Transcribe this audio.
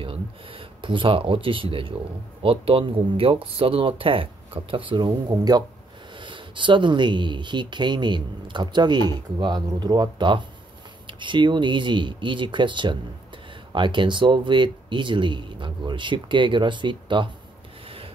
부사 어찌 시대죠. 어떤 공격? Sudden attack. 갑작스러운 공격. Suddenly he came in. 갑자기 그가 안으로 들어왔다. 쉬운 easy, easy question. I can solve it easily. 난 그걸 쉽게 해결할 수 있다.